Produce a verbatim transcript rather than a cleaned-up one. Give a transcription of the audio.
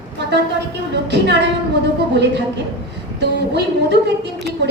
মতান্তরে কেউ লক্ষ্মীনারায়ণ মোদকও বলে থাকেন। তো ওই মোদক একদিন কি করে।